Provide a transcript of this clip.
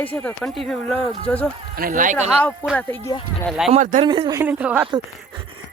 છે તો continue vlog જોજો. અને like હાવ પૂરા થઈ ગયા. અને લાઈક. અમારા ધર્મેશભાઈની તો વાત.